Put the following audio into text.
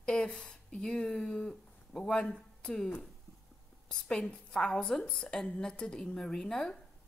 If you want to spend thousands and knit it in merino,